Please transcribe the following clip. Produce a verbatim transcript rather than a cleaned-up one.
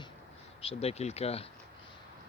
Ще декілька.